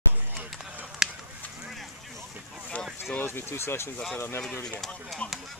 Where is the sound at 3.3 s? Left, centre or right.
Left.